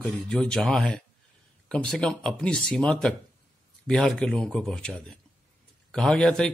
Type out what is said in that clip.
करिए, जो जहां है कम से कम अपनी सीमा तक बिहार के लोगों को पहुंचा दें। कहा गया था।